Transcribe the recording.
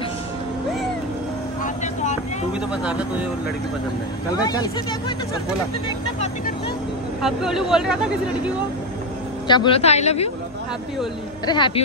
तू भी तो बता रहा तुझे वो लड़की पसंद है। चल बे चल। हैप्पी होली बोल रहा था किसी लड़की को। क्या बोला था? I love you. Happy Holi. अरे हैप्पी।